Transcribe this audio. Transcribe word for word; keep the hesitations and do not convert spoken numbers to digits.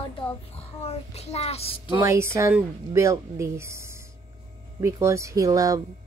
Out of hard plastic. My son built this because he loved.